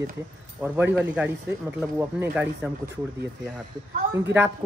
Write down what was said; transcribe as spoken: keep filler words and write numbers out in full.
थे और बड़ी वाली गाड़ी से, मतलब वो अपने गाड़ी से हमको छोड़ दिए थे यहाँ पे, क्योंकि रात को।